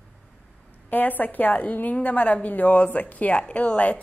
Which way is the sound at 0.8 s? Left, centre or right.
Left.